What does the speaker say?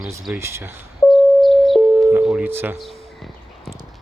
Jest wyjście na ulicę.